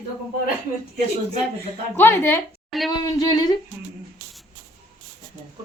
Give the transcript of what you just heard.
ते सुद्धा कोण आहे ते? आले मम्मी ज्वेलरी.